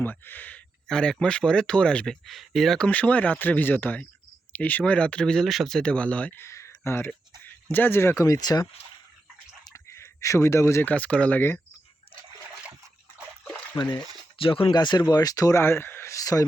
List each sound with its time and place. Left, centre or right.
0.0 s speech: left
0.9 s speech: centre
2.7 s speech: centre
6.4 s a sound: left
7.7 s speech: left
8.4 s speech: left
9.7 s a sound: left
10.8 s speech: centre
13.7 s speech: left
14.3 s speech: left
15.5 s speech: left
16.1 s a sound: left